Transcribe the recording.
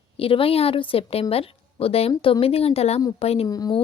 26 September ఉదయం 9:33.